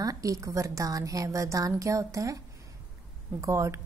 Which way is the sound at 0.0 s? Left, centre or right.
Right.